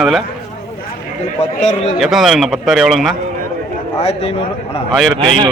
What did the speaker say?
அதில் 10,000. எத்தனை தாருங்கண்ணா? 10,000 எவ்வளோங்கண்ணா? 1500. 1500.